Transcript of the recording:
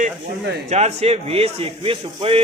420, 21 रुपये.